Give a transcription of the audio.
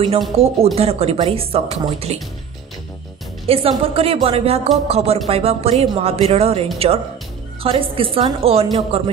ବୋଇନଙ୍କୁ ଉଦ୍ଧାର କରିବାରେ ସକ୍ଷମ ହୋଇଥିଲେ। ଏ ସମ୍ପର୍କରେ ବନ ବିଭାଗ ଖବର ପାଇବା ପରେ ମହାବୀରଡ଼ ରେଞ୍ଜର ହରେଶ କିଷାନ ଓ ଅନ୍ୟ କର୍ମଚାରୀ।